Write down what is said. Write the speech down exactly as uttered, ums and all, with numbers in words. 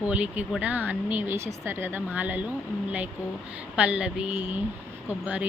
హోలీకి కూడా అన్నీ వేసేస్తారు కదా మాలలు, లైక్ పల్లవి, కొబ్బరి.